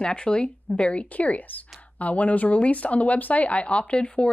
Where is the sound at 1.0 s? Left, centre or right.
Left.